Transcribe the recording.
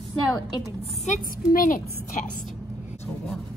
So it's 6 minutes test. So warm.